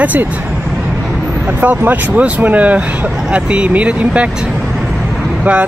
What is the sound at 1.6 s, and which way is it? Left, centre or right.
Speech, right.